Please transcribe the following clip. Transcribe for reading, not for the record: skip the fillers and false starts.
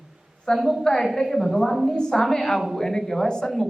સન્મુખતા એટલે કે ભગવાનની સામે આવવું, એને કહેવાય સન્મુખ.